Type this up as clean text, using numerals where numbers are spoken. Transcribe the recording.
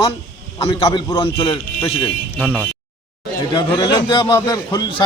আমি কাবিলপুর অঞ্চলের প্রেসিডেন্ট। ধন্যবাদ। এটা ধরে নেন যে আমাদের।